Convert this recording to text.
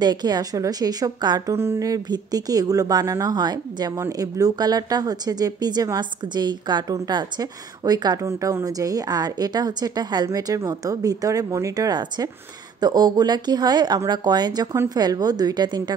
দেখে আসলে সেই সব কার্টুনের ভিত্তিকে এগুলো বানানো হয়। যেমন এই ব্লু কালারটা হচ্ছে যে পিজে মাস্ক যেই কার্টুনটা আছে ওই কার্টুনটা অনুযায়ী। আর এটা হচ্ছে একটা হেলমেটের মতো, ভিতরে মনিটর আছে। তো ওগুলা কি হয়, আমরা কয়েন যখন ফেলবো দুইটা তিনটা।